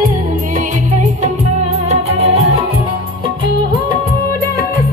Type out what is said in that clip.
मेथाइ खनफाबाय।